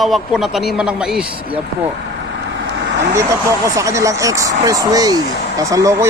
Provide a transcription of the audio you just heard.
Lawak po na taniman ng mais. Yan po. Andito po ako sa kanilang expressway. Kasalukuyan.